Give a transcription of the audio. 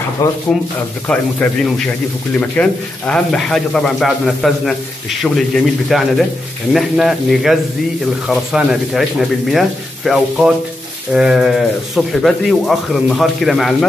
حضراتكم أصدقاء المتابعين والمشاهدين في كل مكان، اهم حاجة طبعا بعد ما نفذنا الشغل الجميل بتاعنا ده ان إحنا نغذي الخرسانه بتاعتنا بالمياه في أوقات الصبح بدري واخر النهار كده مع الماء.